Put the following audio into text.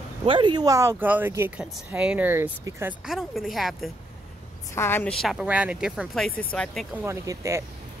Where do you all go to get containers? Because I don't really have the time to shop around in different places, so I think I'm going to get that.